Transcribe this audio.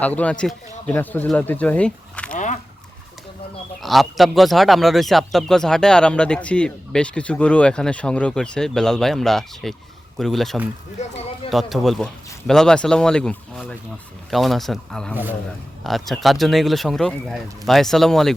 স্বাগত জানাচ্ছি দিনাজপুর জেলার ঐতিহ্যবাহী আফতাবগঞ্জ হাট। আমরা রয়েছি আফতাবগঞ্জ হাটে, আর আমরা দেখছি বেশ কিছু গরু এখানে সংগ্রহ করছে বেলাল ভাই। আমরা সেই গরুগুলো তথ্য বলবো। বেলাল ভাই, আসসালামু আলাইকুম। ওয়ালাইকুম আসসালাম। কেমন আছেন? আলহামদুলিল্লাহ। আচ্ছা, কার জন্য এগুলো সংগ্রহ? ভাই আসসালামু আলাইকুম।